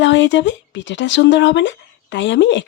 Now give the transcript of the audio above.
হয়ে যাবে, পিঠাটা সুন্দর হবে না। তাই আমি।